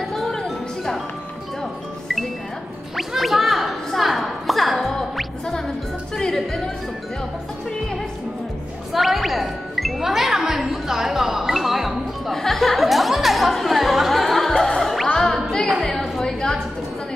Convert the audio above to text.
떠오르는 도시가 있죠? 어딜까요? 부산! 부산! 부산! 부산하면 또 사투리를 빼놓을 수 없는데요. 꼭 사투리 할 수 있는 사람 있어요? 살아있네. 뭐만 해라 많이 묻다 아이가. 아예 안 묻다. 왜 안 묻다 이 사투리야. 아, 안 되겠네요. 저희가 직접 부산에